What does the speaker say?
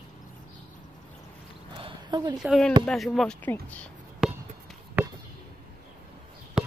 Nobody's out here in the basketball streets.